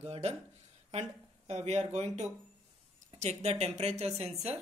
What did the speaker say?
Garden, and we are going to check the temperature sensor.